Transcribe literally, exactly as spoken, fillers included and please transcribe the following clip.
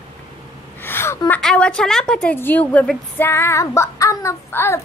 My I watch I put you every time, but I'm not.